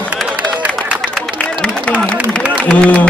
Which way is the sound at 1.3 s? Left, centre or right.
Centre.